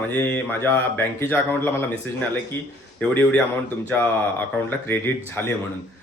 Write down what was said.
म्हणजे माझ्या बँकेच्या अकाउंटला मला मेसेज नाही आलं की एवढी एवढी अमाऊंट तुमच्या अकाउंटला क्रेडिट झाले म्हणून.